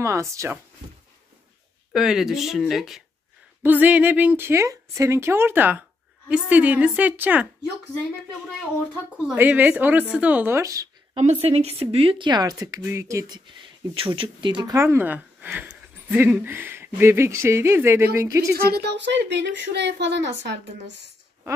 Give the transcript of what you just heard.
Asacağım. Öyle düşündük. Bu Zeynep'inki, seninki orada. İstediğini seçeceksin. Yok, Zeynep'le burayı ortak kullanacağız. Evet, orası da olur. Ama seninkisi büyük ya artık, büyük çocuk delikanlı. Senin bebek şey değil, Zeynep'in küçücük. Bir tane daha olsaydı benim şuraya falan asardınız.